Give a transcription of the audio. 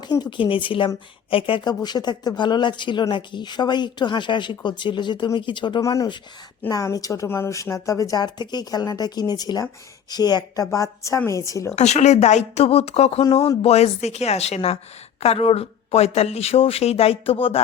কিন্তু কিনেছিলাম। একা একা বসে থাকতে ভালো লাগছিল নাকি, সবাই একটু হাসাহাসি করছিল যে তুমি কি ছোট মানুষ? না, আমি ছোট মানুষ না, তবে যার থেকে এই খেলনাটা কিনেছিলাম সে একটা বাচ্চা মেয়ে ছিল। আসলে দায়িত্ববোধ কখনো বয়স দেখে আসে না, কারোর 45-এও সেই দায়িত্ববোধ।